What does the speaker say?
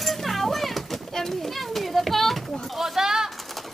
是哪位靓女的包？我的。